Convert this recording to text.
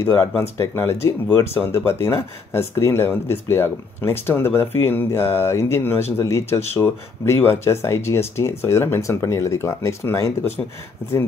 இது ஒரு advance technology. வேர்ட்ஸை வந்து பார்த்தீங்கன்னா ஸ்க்ரீனில் வந்து டிஸ்பிளே ஆகும். நெக்ஸ்ட் வந்து பார்த்தீங்கன்னா few Indian innovations, Lechal shoe, Blee watches, IGST. So இதெல்லாம் மென்ஷன் பண்ணி எழுதிக்கலாம். Next ninth question.